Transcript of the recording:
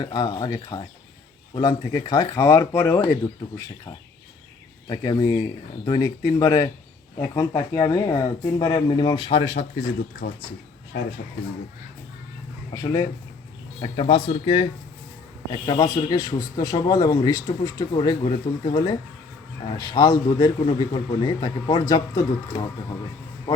আগে খায়, উলান থেকে খায়, খাওয়ার পরেও এই দুধটুকু সে খায়। তাকে আমি দৈনিক তিনবারে, এখন তাকে আমি তিনবারে মিনিমাম 7.5 কেজি দুধ খাওয়াচ্ছি, 7.5 কেজি দুধ। আসলে একটা বাছুরকে সুস্থ সবল এবং হৃষ্টপুষ্ট করে গড়ে তুলতে হলে শাল দুধের কোনো বিকল্প নেই, তাকে পর্যাপ্ত দুধ খাওয়াতে হবে।